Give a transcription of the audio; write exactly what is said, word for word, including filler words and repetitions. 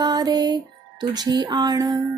रे तुझी आण.